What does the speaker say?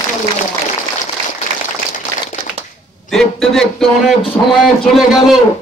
দেখতে দেখতে অনেক সময় চলে গেল।